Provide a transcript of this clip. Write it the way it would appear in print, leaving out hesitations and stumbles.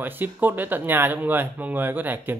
Ship code đến tận nhà cho mọi người. Mọi người có thể kiểm.